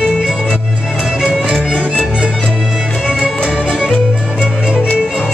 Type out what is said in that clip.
(no speech)